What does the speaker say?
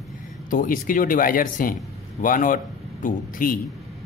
तो इसके जो डिवाइजर्स हैं 1 और 2 3।